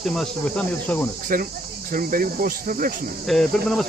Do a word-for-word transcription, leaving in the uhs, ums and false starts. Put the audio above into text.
Και μας βοηθάνε για τους αγώνες. Ξέρουμε, ξέρουμε περίπου πόσοι θα τρέξουν. Ε, πρέπει να είμαστε.